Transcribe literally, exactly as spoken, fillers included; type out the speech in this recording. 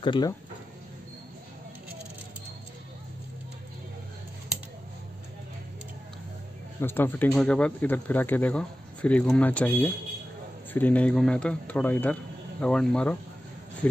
कर लो। दोस्तों फिटिंग होने के बाद इधर फिरा के देखो, फिर ये घूमना चाहिए। फिर ये नहीं घूमे तो थोड़ा इधर राउंड मारो। फिर।